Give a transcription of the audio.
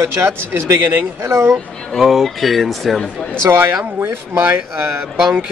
The chat is beginning. Hello. Okay, Instian. So I am with my bank